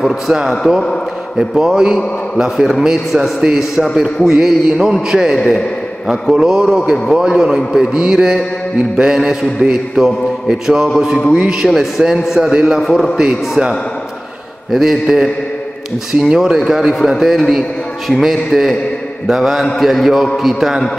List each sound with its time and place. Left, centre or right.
0.3 s a man's voice: centre